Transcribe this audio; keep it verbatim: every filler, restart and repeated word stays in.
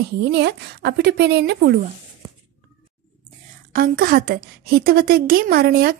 හීනයක් අපිට පෙනෙන්න පුළුවන්. අංක හත. හිතවතෙක්ගේ මරණයක්.